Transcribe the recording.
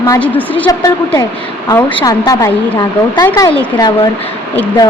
माझी दुसरी चप्पल कुठे आहे? अहो शांताबाई, रागवताय काय लेकरावर एकदम?